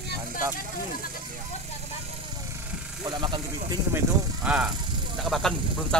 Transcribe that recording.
Mantap. Kalau nak makan kepiting sama itu, ah, tak kebakan belum.